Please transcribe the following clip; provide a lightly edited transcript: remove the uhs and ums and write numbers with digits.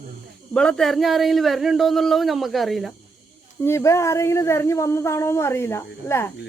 ഇവളെ തെരഞ്ഞ ആരെങ്കിലും വരുന്നുണ്ടോന്നുള്ളതും നമുക്കറിയില്ല. ഇനി ഇവ ആരെങ്കിലും തെരഞ്ഞു വന്നതാണോന്നും അറിയില്ല അല്ലേ?